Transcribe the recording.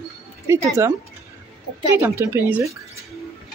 Dej to tam. Dej tam ten penízek.